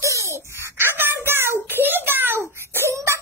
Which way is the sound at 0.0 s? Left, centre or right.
Right.